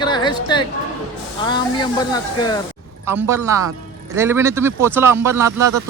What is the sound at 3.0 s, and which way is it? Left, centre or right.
Speech, centre.